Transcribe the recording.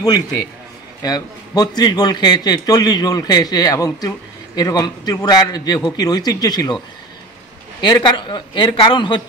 গুলিতে 32 গোল খেয়েছে, 40 গোল খেয়েছে এবং এরকম ত্রিপুরার যে হকির ঐতিহ্য ছিল, এর কারণ হচ্ছে।